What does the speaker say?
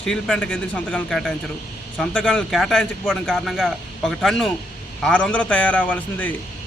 Steel ప్లాంట్కి ఎందుకు సొంత గనులు కేటాయించరు? సొంత గనులు కేటాయించకపోవడం కారణంగా ఒక టన్ను 600 తయారవ్వాల్సింది.